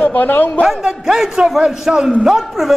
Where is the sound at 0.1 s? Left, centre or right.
Left.